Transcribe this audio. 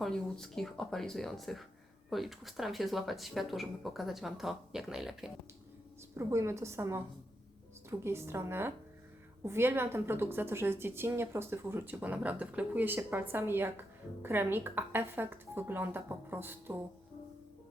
Hollywoodzkich, opalizujących policzków. Staram się złapać światło, żeby pokazać Wam to jak najlepiej. Spróbujmy to samo z drugiej strony. Uwielbiam ten produkt za to, że jest dziecinnie prosty w użyciu, bo naprawdę wklepuje się palcami jak kremik, a efekt wygląda po prostu.